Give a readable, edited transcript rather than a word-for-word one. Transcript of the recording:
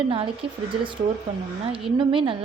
நாளைக்கு ஃப்ரிட்ஜில் ஸ்டோர் பண்ணோம்னா இன்னுமே நல்லா.